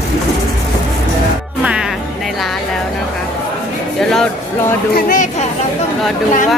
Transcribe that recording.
มาในร้านแล้วนะคะ เดี๋ยวเรารอดู ครั้งแรกค่ะเราต้อง รอดูว่า